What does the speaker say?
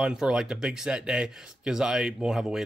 For like the big set day, because I won't have a way.